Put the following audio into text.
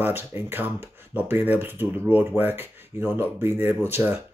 had in camp, not being able to do the road work, you know, not being able to